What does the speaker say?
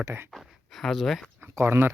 आहे. हा जो आहे कॉर्नर.